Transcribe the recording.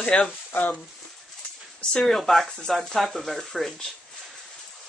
Have cereal boxes on top of our fridge.